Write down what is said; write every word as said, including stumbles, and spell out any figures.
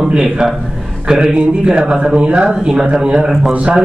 Compleja, que reivindique la paternidad y maternidad responsable.